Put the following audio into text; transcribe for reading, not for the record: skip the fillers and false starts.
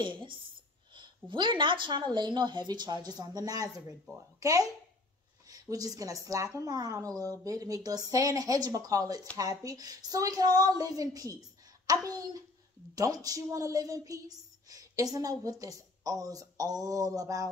This, we're not trying to lay no heavy charges on the Nazareth boy, okay? We're just going to slap him around a little bit and make those San Hedgemacallits happy so we can all live in peace. I mean, don't you want to live in peace? Isn't that what this all is all about?